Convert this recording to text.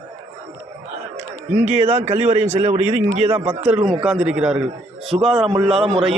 இங்கே தான் கழிவறையும் செல்லப்படுகிறது. இங்கே தான் பக்தர்களும் உட்கார்ந்திருக்கிறார்கள். சுகாதாரம் இல்லாத முறையில்.